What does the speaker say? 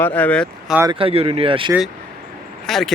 Evet, harika görünüyor her şey. Herkes.